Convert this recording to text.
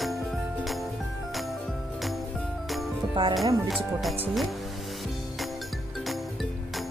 இப்போ பாருங்கள், முடிச்சு போட்டாச்சு.